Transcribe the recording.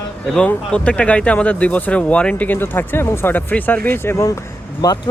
এবং প্রত্যেকটা গাড়িতে আমাদের 2 বছরের ওয়ারেন্টি কিন্তু থাকছে এবং 6টা ফ্রি সার্ভিস এবং মাত্র।